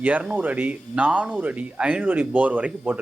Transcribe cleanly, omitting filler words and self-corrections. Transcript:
200 அடி, 400 அடி, 500 அடி போர் வரைக்கும் போட்டு.